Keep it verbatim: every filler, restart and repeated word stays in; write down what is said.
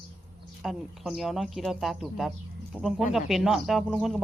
อันข้าวเหนียวเนาะกินแล้วตาตูบตาบางคนก็เป็นเนาะแต่ว่าบางคนก็